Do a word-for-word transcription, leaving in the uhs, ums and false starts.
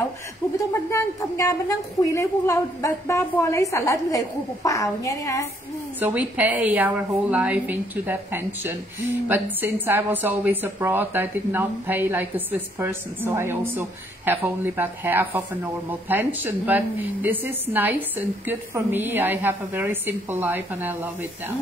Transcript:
ครูไม่ต้องมานั่งทำงานมานั่งคุยเลยพวกเราบ้าบอไร้สาระเหนื่อยครูเปล่าๆอย่างเงี้ยนะคะอืม So we pay our whole life into that pension. But since I was always abroad, I did not pay like a Swiss person. So I also have only about half of a normal pension. But this is nice and good for me. I have a very simple life and I love it now.